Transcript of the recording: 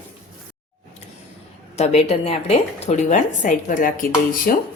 તો બેટરને આપણે થોડી વાર સાઈડ પર રાખી દઈશું.